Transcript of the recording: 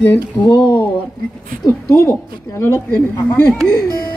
Tuvo artritis, tuvo, porque ya no la tiene.